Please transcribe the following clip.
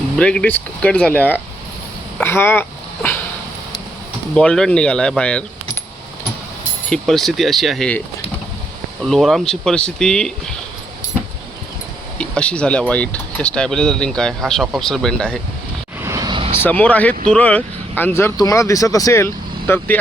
Brake disk cut झाल्या. हा ball निघाला आहे बाहेर. ही परिस्थिती अशी आहे. लोअर आर्मची परिस्थिती ही अशी झाल्या वाईट. हे स्टॅबिलायझर लिंक आहे, हा shock absorber bend आहे. समोर आहे तुरळ आणि जर तुम्हाला दिसत असेल तर ते.